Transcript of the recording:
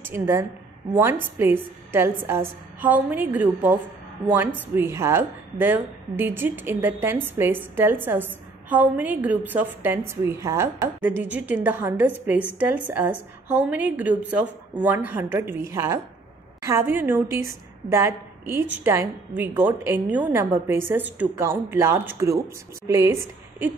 In the ones place tells us how many group of ones we have. The digit in the tens place tells us how many groups of tens we have. The digit in the hundreds place tells us how many groups of 100 we have. Have you noticed that each time we got a new number places to count large groups placed, it